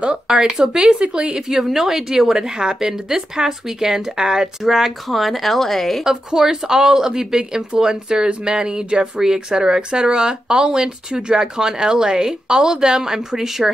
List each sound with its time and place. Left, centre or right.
0.0 s speech: right
1.5 s speech: centre
4.6 s speech: centre
6.0 s speech: centre